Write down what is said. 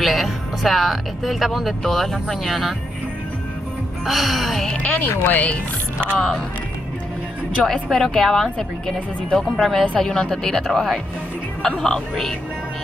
O sea, este es el tapón de todas las mañanas. Ay, anyways, yo espero que avance porque necesito comprarme desayuno antes de ir a trabajar. I'm hungry.